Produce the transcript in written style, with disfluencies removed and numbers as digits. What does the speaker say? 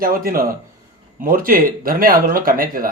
वतीनं मोर्चे, धरणे आंदोलन करण्यात येतात.